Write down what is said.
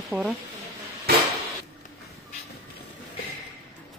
Фора.